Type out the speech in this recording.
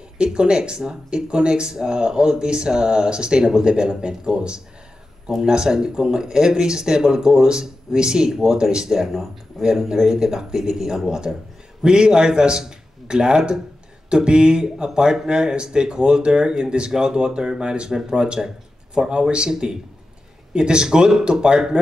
It connects, no? It connects all these sustainable development goals. Kung every sustainable goals, we see water is there, no? Meron related activity on water. We are thus glad to be a partner and stakeholder in this groundwater management project for our city. It is good to partner.